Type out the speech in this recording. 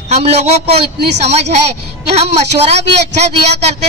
हम लोगों को इतनी समझ है कि हम मशवरा भी अच्छा दिया करते।